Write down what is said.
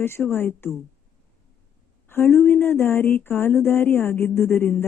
ವಶವಾಯ್ತು. ಹಳುವಿನ ದಾರಿ ಕಾಲುದಾರಿ ಆಗಿದ್ದುದರಿಂದ.